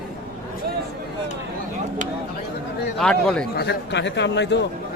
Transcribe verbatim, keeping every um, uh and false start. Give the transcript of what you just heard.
আট বলে। কাঠে কাম নাই তো।